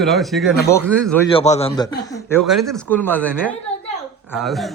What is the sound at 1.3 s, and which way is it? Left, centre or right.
A man's voice, centre.